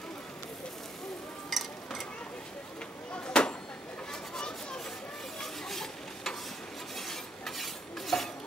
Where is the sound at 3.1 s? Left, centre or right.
Left; by 6.3 s centre.